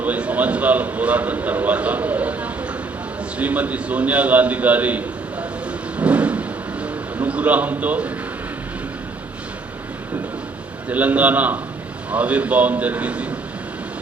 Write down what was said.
20 సంవత్సరాల పోరాటం తర్వాత శ్రీమతి సోనియా గాంధీ గారి అనుగ్రహంతో తెలంగాణ ఆవిర్భావం జరిగింది.